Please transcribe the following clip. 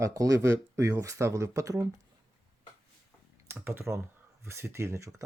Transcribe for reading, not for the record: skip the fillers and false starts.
А коли ви його вставили в патрон в світильничок,